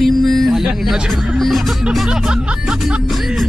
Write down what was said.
अच्छा।